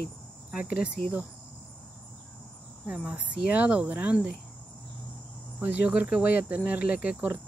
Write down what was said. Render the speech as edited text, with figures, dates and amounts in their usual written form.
Ha crecido demasiado grande. Pues yo creo que voy a tenerle que cortar.